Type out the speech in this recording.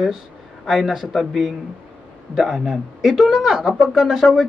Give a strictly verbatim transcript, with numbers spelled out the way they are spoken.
Ay nasa tabing daanan. Ito na nga, kapag ka nasawi.